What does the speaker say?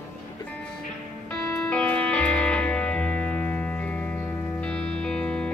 (no speech)